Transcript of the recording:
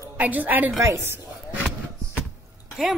I just added rice. Okay, I'm